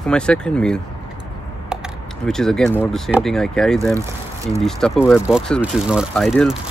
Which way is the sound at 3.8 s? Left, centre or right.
Centre.